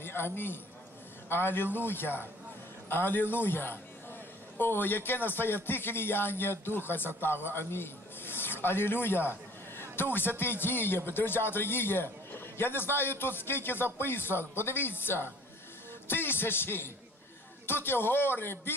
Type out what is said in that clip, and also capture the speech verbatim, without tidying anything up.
Амінь. Алілуя. Алілуя. О, яке настає тихе віяння Духа Святого. Амінь. Алілуя. Дух Святий діє, друзі дорогі. Я не знаю тут скільки записок. Подивіться. Тисячі. Тут є гори,